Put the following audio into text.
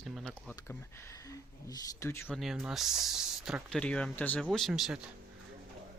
Накладками. Йдуть вони у нас з тракторів МТЗ-80.